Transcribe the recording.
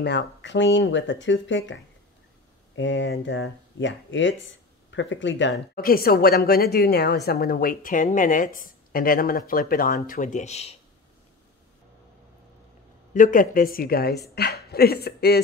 Out clean with a toothpick. And yeah, it's perfectly done. Okay, so what I'm going to do now is I'm going to wait 10 minutes and then I'm going to flip it on to a dish. Look at this, you guys. This is